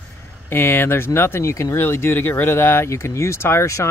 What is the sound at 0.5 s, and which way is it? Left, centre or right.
Speech, left.